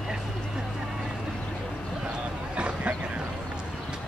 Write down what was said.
Hanging out.